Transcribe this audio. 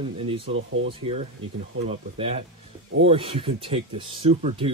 In these little holes here, you can hold them up with that, or you can take this SuperDuty